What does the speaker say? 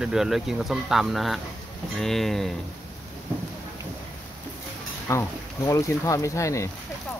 เดือดๆเลยกินกับส้มตำนะฮะ นี่ เอ้านึกว่าลูกชิ้นทอดไม่ใช่นี่ ไส้กรอก